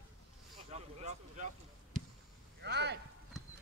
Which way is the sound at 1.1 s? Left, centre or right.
Right.